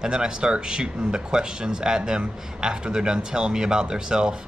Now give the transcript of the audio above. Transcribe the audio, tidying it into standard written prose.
And then I start shooting the questions at them after they're done telling me about themselves.